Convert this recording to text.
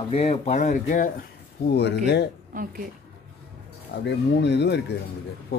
அப்படியே பழம் இருக்குது, பூ வருது. ஓகே. அப்படியே 3 இதுவும் இருக்குது நம்மளுக்கு. இப்போ.